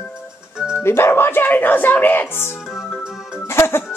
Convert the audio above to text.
You better watch out, he knows how it hits!